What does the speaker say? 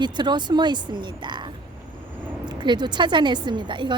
밑으로 숨어 있습니다. 그래도 찾아냈습니다. 이건.